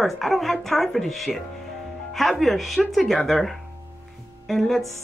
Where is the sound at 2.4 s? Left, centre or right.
Centre.